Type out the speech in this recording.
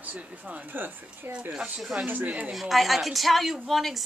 Absolutely fine. Perfect. Yeah. Yes. Absolutely fine. Doesn't need any more than that. I can tell you one example.